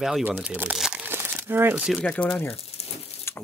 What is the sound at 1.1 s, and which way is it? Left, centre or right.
Crumpling, right.